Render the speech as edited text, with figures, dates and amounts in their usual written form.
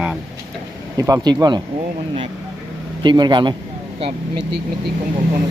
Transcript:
าน นี่ปั๊มติ๊กป่ะเนี่ย โอ้มันหนัก ติ๊กเหมือนกันไหม กับไม่ติ๊กไม่ติ๊กของผมคนละ